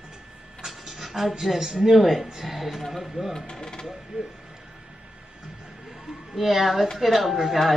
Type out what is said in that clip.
I just knew it. Yeah, let's get over, guys.